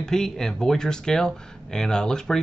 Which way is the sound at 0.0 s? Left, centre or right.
Centre.